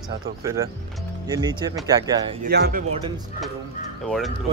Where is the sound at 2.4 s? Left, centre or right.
Right.